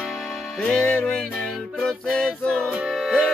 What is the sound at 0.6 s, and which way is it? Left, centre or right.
Music, centre.